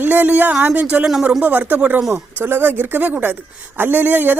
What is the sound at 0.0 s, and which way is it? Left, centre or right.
Speech, right.